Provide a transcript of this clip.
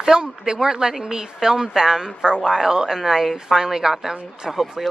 They weren't letting me film them for a while, and I finally got them to hopefully